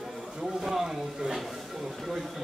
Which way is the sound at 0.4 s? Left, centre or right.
Centre.